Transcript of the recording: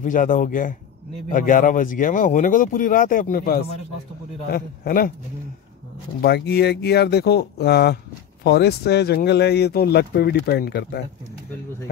भी ज़्यादा हो गया है, 11 बज गया। मैं होने को तो पूरी रात है अपने पास, हमारे पास तो पूरी रात है ना। बाकी है कि यार देखो, फॉरेस्ट है, जंगल है, ये तो लक पे भी डिपेंड करता है। बिल्कुल सही।